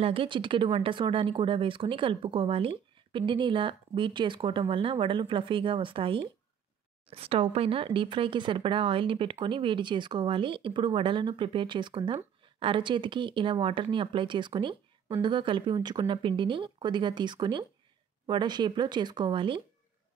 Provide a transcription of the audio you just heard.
అలాగే చిటికెడు వంట సోడాని కూడా వేసుకొని కలుపుకోవాలి. పిండిని ఇలా బీట్ చేసుకోవటం వలన వడలు ఫ్లఫీగా వస్తాయి. స్టవ్ పైన డీప్ ఫ్రైకి సరిపడా ఆయిల్ని పెట్టుకొని వేడి చేసుకోవాలి. ఇప్పుడు వడలను ప్రిపేర్ చేసుకుందాం. అరచేతికి ఇలా వాటర్ని అప్లై చేసుకుని ముందుగా కలిపి ఉంచుకున్న పిండిని కొద్దిగా తీసుకుని వడ షేప్లో చేసుకోవాలి.